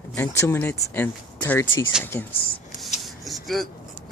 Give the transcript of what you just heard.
And 2 minutes and 30 seconds. It's good.